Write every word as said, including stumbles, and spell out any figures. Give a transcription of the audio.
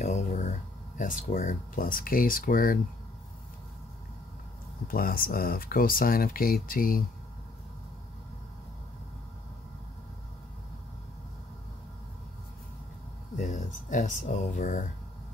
Over s squared plus k squared. Laplace of cosine of kt is s over